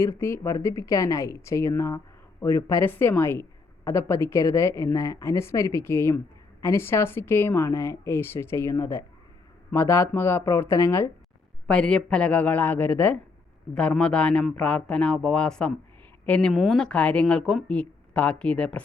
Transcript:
കീർത്തി വർദ്ധിപ്പിക്കാനായി ചെയ്യുന്ന ഒരു പരസ്യമായി അധപ്പതിക്കരുത് എന്ന് അനുസ്മരിപ്പിക്കുകയും അനുശാസിക്കുകയുമാണ് യേശു ചെയ്യുന്നത്. മതാത്മക പ്രവർത്തനങ്ങൾ പരിചയഫലകകളാകരുത്. ധർമ്മദാനം, പ്രാർത്ഥന, ഉപവാസം എന്നീ മൂന്ന് കാര്യങ്ങൾക്കും ഈ താക്കീത്.